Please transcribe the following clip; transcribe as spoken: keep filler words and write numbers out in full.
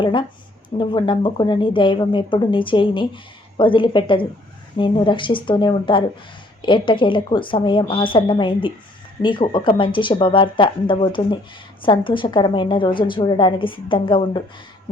వలన నువ్వు నమ్ముకున్న నీ దైవం ఎప్పుడు నీ చేయిని వదిలిపెట్టదు. నిన్ను రక్షిస్తూనే ఉంటారు. ఎట్టకేలకు సమయం ఆసన్నమైంది. నీకు ఒక మంచి శుభవార్త అందబోతుంది. సంతోషకరమైన రోజులు చూడడానికి సిద్ధంగా ఉండు.